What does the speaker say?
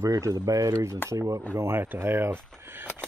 Over here to the batteries and see what we're gonna have to have.